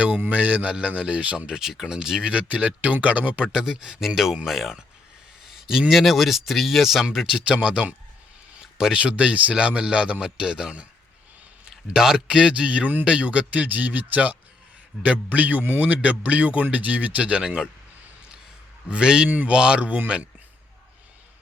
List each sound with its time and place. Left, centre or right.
0.3 s speech: right
1.5 s speech: centre
2.5 s speech: right
3.5 s speech: centre
5.5 s a sound: centre
5.9 s speech: centre
7.0 s speech: centre
7.5 s speech: right
11.9 s speech: centre; by 17.4 s right
18.9 s speech: right